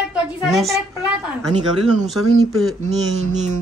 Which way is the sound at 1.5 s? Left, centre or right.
Right.